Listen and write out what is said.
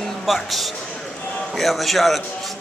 Bucks. You have a shot at